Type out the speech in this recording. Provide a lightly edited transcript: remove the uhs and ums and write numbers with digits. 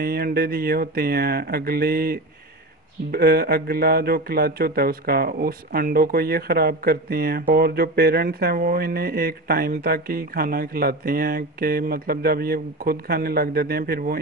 अंडे दिए होते हैं, अगला जो क्लच होता है उसका, उस अंडों को ये ख़राब करते हैं। और जो पेरेंट्स हैं वो इन्हें एक टाइम तक ही खाना खिलाते हैं कि मतलब जब ये खुद खाने लग जाते हैं फिर वो।